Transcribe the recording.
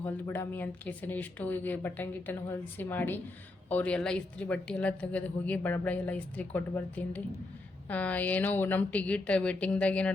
ಹೊಲ್ದು ಬಿಡಮಿ ಅಂತ ಕೇಸಿನ ಇಷ್ಟು ಈಗ ಬಟನ್ ಗಿಟನ್ ಹೊಲಿಸಿ ಮಾಡಿ ಅವ್ರು ಎಲ್ಲ ಇಸ್ತ್ರಿ ಬಟ್ಟೆ ಎಲ್ಲ ತೆಗೆದು ಹೋಗಿ ಬಡ ಬಡ ಎಲ್ಲ ಇಸ್ತ್ರಿ ಕೊಟ್ಟು ಬರ್ತೀನಿ ರೀ. ಏನೋ ನಮ್ಮ ಟಿಕೆಟ್ ವೇಟಿಂಗ್ದಾಗ.